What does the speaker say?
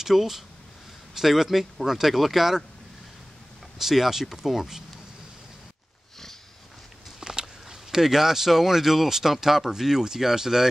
Tools. Stay with me. We're going to take a look at her and see how she performs. Okay guys, so I want to do a little Stumptop review with you guys today.